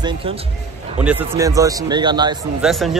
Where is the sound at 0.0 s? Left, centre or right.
Centre.